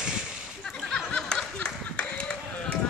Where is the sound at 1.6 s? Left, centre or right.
Centre.